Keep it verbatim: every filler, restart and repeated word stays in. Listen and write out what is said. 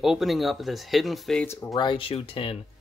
Opening up this Hidden Fates Raichu tin.